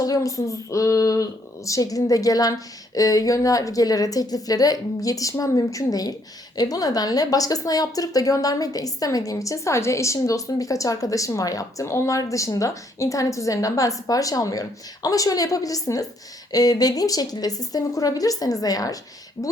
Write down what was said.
Alıyor musunuz şeklinde gelen yönergelere, tekliflere yetişmem mümkün değil. Bu nedenle başkasına yaptırıp da göndermek de istemediğim için sadece eşim, dostum, birkaç arkadaşım var yaptım. Onlar dışında internet üzerinden ben sipariş almıyorum. Ama şöyle yapabilirsiniz. Dediğim şekilde sistemi kurabilirseniz eğer bu